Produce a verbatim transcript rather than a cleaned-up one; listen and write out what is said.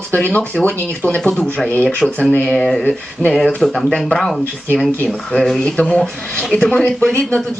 Сторінок сьогодні ніхто не подужає, якщо це не, не хто там, Ден Браун чи Стівен Кінг. Е, І тому, і тому відповідно тут.